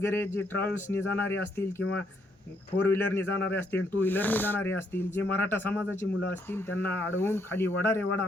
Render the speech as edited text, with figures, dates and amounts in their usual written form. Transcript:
वगैरे जे ट्रॅव्हल्सने जाणारे असतील किंवा फोर व्हीलरने जाणारे असतील, टू व्हीलरने जाणारे असतील, जे मराठा समाजाची मुलं असतील, त्यांना अडवून खाली वडा रे वडा.